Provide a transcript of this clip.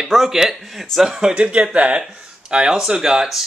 I broke it, so I did get that. I also got